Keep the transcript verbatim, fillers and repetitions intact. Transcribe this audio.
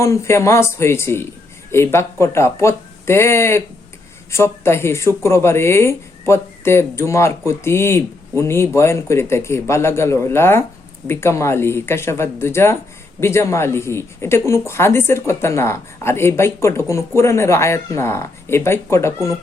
Famous হয়েছে। এই বাক্যটা প্রত্যেক সপ্তাহে শুক্রবারে প্রত্যেক জুমার খতিব উনি বয়ান করে থাকে, বালাগাল উলা বিকামালিহি কাশাফাত দুজা বিজামালিহি। এটা কোনো হাদিসের কথা না, আর এই বাক্যটা কোনো কোরআনের আয়াত না, এই বাক্যটা কোনো।